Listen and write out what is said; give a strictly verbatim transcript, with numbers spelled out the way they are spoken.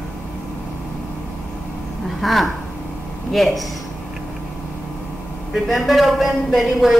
Aha. Yes. Remember, open very well.